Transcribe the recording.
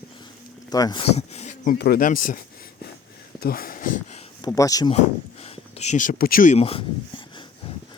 Так, ми пройдемося, то побачимо, точніше почуємо.